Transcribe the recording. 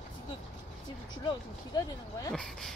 지도 주려고 지금 기다리는 거야?